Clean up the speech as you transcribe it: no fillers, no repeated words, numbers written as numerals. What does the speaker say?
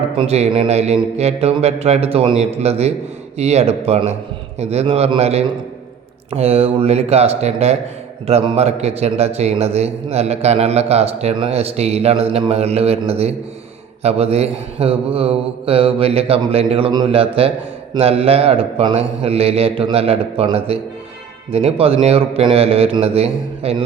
അടുപ്പും ചെയ്യണതാണ്. അതിൽ എനിക്ക് ഏറ്റവും ബെറ്ററായിട്ട് തോന്നിയിട്ടുള്ളത് ഈ അടുപ്പാണ്. ഇതെന്ന് പറഞ്ഞാൽ ഉള്ളിൽ കാസ്റ്റേന്റെ ഡ്രം ഇറക്കി വെച്ചിട്ടാണ് ചെയ്യണത്. നല്ല കനമുള്ള കാസ്റ്റേൺ സ്റ്റീലാണ് ഇതിന്റെ മുകളിൽ വരുന്നത്. അപ്പോൾ ഇത് വലിയ കംപ്ലൈൻറ്റുകളൊന്നുമില്ലാത്ത നല്ല അടുപ്പാണ്. ഉള്ളതിൽ ഏറ്റവും നല്ല അടുപ്പാണിത്. ഇതിന് 17 ഉറുപ്പ്യാണ് വില വരുന്നത്. അതിന്.